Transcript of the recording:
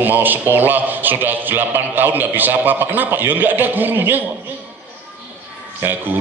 Mau sekolah sudah 8 tahun nggak bisa apa-apa. Kenapa? Ya nggak ada gurunya. Ya guru.